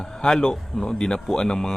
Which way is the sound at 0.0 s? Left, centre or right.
Centre.